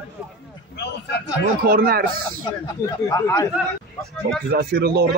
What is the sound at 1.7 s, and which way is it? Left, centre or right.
Speech, right.